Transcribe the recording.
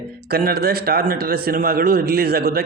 ಕನ್ನಡದ ಸ್ಟಾರ್ ನಟರ ಸಿನಿಮಾಗಳು ರಿಲೀಸ್ ಆಗೋದಕ್ಕೆ.